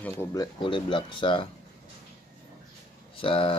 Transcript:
Yung kulay black sa